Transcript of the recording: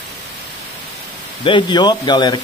Desde ontem, galera,